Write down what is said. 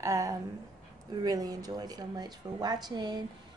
Really enjoyed it so much for watching.